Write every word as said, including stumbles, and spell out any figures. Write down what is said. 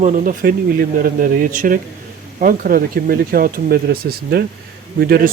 Zamanında fen ilimlerinde de yetişerek Ankara'daki Melike Hatun Medresesi'nde müderris.